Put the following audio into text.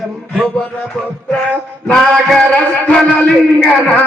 భువన పుత్ర నాగరస్థల లింగ.